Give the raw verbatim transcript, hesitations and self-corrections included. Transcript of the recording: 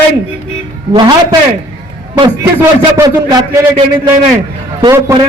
Line वाहत आहे. पस्तीस वर्षापासून घातलेले ड्रेनेज लाईन आहे तोपर्यंत.